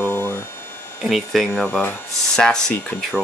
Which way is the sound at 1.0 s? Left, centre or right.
Centre.